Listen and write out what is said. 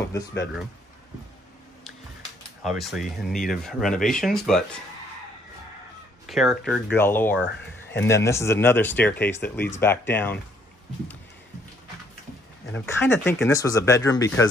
Of this bedroom. Obviously in need of renovations, but character galore. And then this is another staircase that leads back down. And I'm kind of thinking this was a bedroom because